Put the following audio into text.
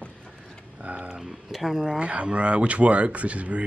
Camera, which works, which is really